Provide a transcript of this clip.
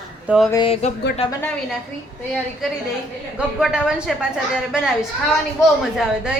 તો હવે ગપગોટા બનાવી નાખવી, તૈયારી કરી દઈ. ગપગોટા બનશે પાછા ત્યારે બનાવીશ. ખાવાની બહુ મજા આવે દહીં.